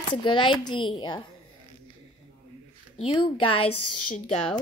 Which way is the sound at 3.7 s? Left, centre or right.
Left.